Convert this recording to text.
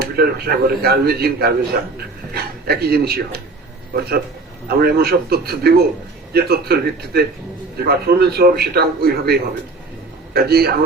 Computer ভাষায় বলে garbage in garbage out, একই জিনিসই হবে। অর্থাৎ আমরা এমন সব তথ্য দিব যে তথ্যের ভিত্তিতে যে পারফরমেন্স হবে সেটা ওইভাবেই হবে। কাজেই।